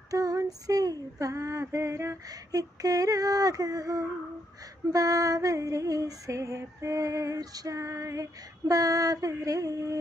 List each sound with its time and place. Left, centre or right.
0.1 s female singing: right